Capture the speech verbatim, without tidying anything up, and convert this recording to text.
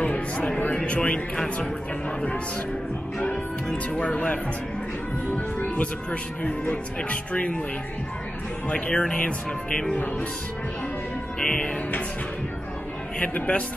That were enjoying concert with their mothers. And to our left was a person who looked extremely like Arin Hanson of Game Grumps and had the best.